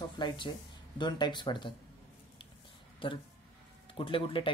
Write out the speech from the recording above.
Of लाईटचे दोन types पडतात. तर कुठले कुठले टाईप?